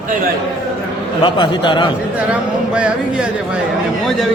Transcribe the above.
બાપા સીતારામ. સીતારામ. ઓમભાઈ આવી ગયા છે ભાઈ અને મોજ આવી.